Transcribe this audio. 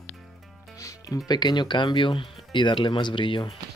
Un pequeño cambio y darle más brillo.